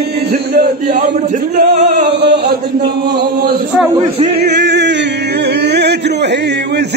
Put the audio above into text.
بلادي عمرت بلاد الناس. ونسيت روحي.